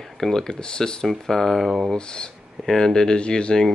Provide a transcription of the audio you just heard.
I can look at the system files, and it is using